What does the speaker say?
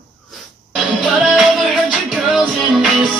But I overheard your girls in this.